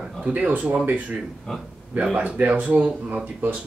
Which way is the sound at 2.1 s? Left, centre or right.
Right.